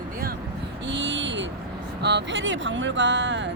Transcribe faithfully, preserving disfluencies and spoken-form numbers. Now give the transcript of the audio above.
이 어, 페리 박물관.